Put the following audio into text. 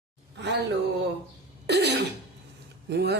હાલો, હું.